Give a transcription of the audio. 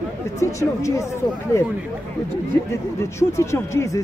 The teaching of Jesus is so clear. The true teaching of Jesus.